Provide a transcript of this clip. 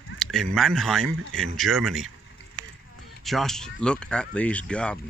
In Mannheim in Germany. Just look at these gardens.